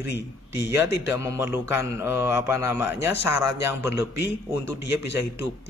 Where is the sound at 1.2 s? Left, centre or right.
Centre.